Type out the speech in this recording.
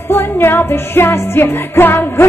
Планета счастья, как.